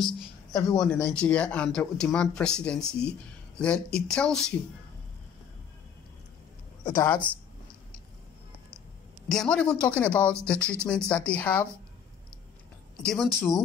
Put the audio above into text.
Everyone in Nigeria and demand presidency, then it tells you that they are not even talking about the treatments that they have given to.